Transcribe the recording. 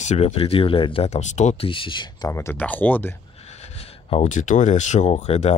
Себя предъявлять, да, там 100 тысяч, там это доходы, аудитория широкая, да.